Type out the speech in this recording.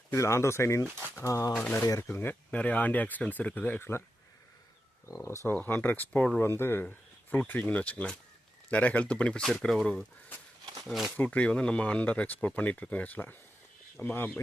இதில் ஆந்தோசைனின் நிறைய இருக்குதுங்க. நிறைய ஆன்டி ஆக்சிடென்ட்ஸ் இருக்குது ஆக்சுவலாக. So under export வந்து ஃப்ரூட் ட்ரீங்கன்னு வச்சுக்கலாம். நிறைய ஹெல்த் பெனிஃபிட்ஸ் இருக்கிற ஒரு ஃப்ரூட் ட்ரீ வந்து நம்ம அண்டர் எக்ஸ்ப்ளோர் பண்ணிகிட்ருக்கோங்க ஆக்சுவலாக. நம்ம.